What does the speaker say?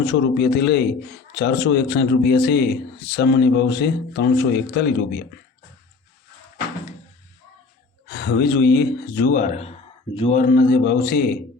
300 રૂપિયાથી લઈ 461 રૂપિયા છે. સામાન્ય ભાવ છે 341 રૂપિયા. હવે જોઈએ જુવાર. જુવારના જે ભાવ છે.